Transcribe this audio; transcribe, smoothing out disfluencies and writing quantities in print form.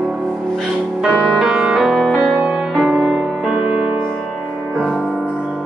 (no speech)